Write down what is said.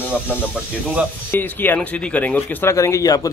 मैं अपना नंबर दे दूंगा। इसकी ऐनक सीधी करेंगे और किस तरह करेंगे ये आपको।